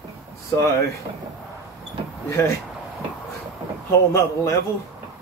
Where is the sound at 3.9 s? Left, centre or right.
Left.